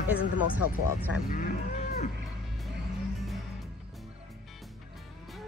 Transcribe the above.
isn't the most helpful all the time.